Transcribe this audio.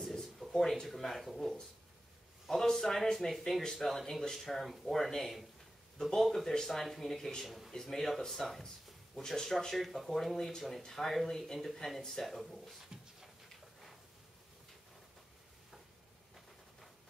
According to grammatical rules. Although signers may fingerspell an English term or a name, the bulk of their sign communication is made up of signs, which are structured accordingly to an entirely independent set of rules.